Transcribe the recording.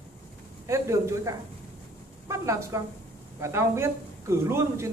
Hết đường chối cãi, bắt làm X quang. Và tao không biết, cử luôn trên.